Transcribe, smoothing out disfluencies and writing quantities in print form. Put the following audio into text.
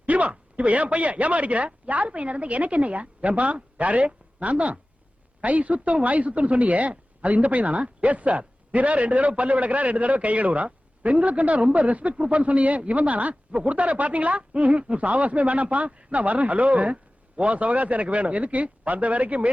இருமா, இவன் என் பையன், ஏமா அடிக்கிற? யாரு பையனா இருந்தா எனக்கு என்னய்யா? ஏம்பா? யாரு? நான் தான். கை சுத்தம் வாய் சுத்தம் சொன்னியே, அது இந்த பையன் தானா? எஸ் சார், தினம் 2 தடவை பல்லு விளக்குறா, 2 தடவை கை கழுவுறான். பெண்களை கண்டா ரொம்ப ரெஸ்பெக்ட் கொடுப்பான்னு சொன்னியே, இவன் தானா? இப்ப கொடுத்தாரு பாத்தீங்களா? ம்ஹும், உன் சாவாசமே வேணாம்ப்பா, நான் வர்றேன். ஹலோ, உன் சவகாசம் எனக்கு வேணும். எதுக்கு? வந்த வரைக்கும்.